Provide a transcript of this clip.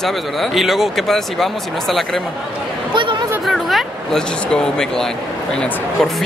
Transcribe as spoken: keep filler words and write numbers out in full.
Sabes, ¿verdad? Y luego, ¿qué pasa si vamos y no está la crema? Pues vamos a otro lugar. Let's just go make line. Vénganse. Por fin.